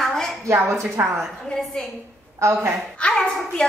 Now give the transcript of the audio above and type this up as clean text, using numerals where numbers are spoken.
Talent? Yeah, what's your talent? I'm going to sing. Okay. I asked Brooke the